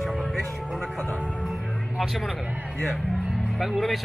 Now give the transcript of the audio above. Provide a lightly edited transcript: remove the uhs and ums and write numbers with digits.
Akşama 5-10'a kadar. Akşam 10'a kadar. Yeah. Ben uğramaya.